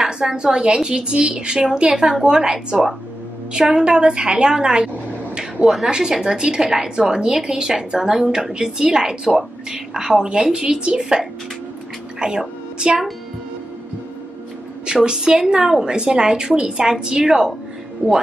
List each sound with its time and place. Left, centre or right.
0.0 s a woman's voice: centre
14.9 s a woman's voice: centre
18.0 s speech: right